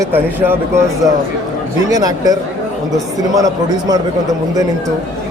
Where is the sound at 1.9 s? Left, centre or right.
Centre.